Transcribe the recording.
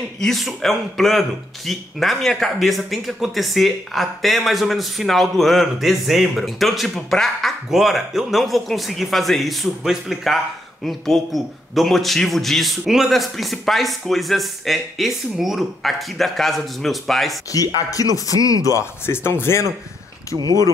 Isso é um plano que na minha cabeça tem que acontecer até mais ou menos final do ano, dezembro. Então, tipo, pra agora eu não vou conseguir fazer isso. Vou explicar um pouco do motivo disso. Uma das principais coisas é esse muro aqui da casa dos meus pais, que aqui no fundo, ó, vocês estão vendo que o muro